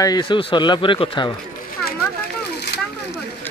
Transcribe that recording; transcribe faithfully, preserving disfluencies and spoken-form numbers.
ଏସବୁ ସରିଲା ପରେ କଥା ହେବା।